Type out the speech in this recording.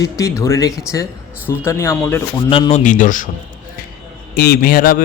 মসজিদটি ধরে রেখেছে সুলতানি আমলের অন্যান্য নিদর্শন। এই মেহরাবে।